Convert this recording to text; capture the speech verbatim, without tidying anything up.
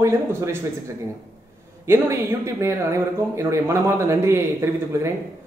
கோவையிலிருந்து உங்க சுரேஷ் பேசிட்டு இருக்கேங்க. என்னுடைய யூடியூப் நேயர்கள் அனைவருக்கும் என்னுடைய மனமார்ந்த நன்றியை தெரிவித்துக் கொள்கிறேன்.